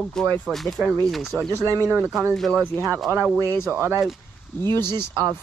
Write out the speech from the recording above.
Grow it for different reasons. So just let me know in the comments below if you have other ways or other uses of